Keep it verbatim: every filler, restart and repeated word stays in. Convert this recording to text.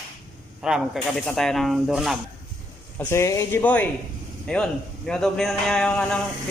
Tara, magkakabit na tayo ng doorknob. Kasi A G Boy, ayun, dinodoble na niya yung anong.